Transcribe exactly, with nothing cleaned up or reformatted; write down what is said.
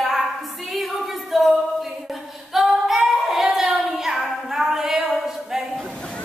I can see you crystal clear. Go ahead and tell me I'm not yours, babe.